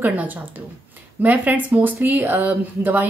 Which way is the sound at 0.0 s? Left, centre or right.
Right.